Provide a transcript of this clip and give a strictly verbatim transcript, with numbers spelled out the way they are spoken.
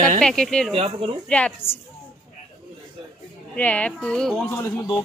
Packet ले लो। क्या करूं? Wraps, rap. कौन सा वाले इसमें दो?